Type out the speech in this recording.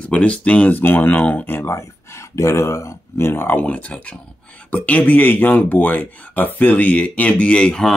But there's things going on in life that, you know, I want to touch on. But NBA YoungBoy affiliate NBA